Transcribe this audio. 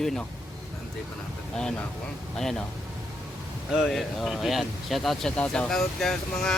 Yun oh. Antay pa natin. Ayan oh. Ayan oh. Oh, yeah. Oh, ayan. Shout out, shout out. Oh. Shout out dyan sa mga